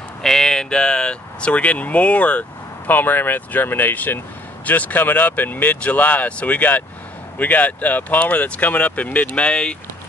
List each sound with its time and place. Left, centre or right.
0.2 s speech: centre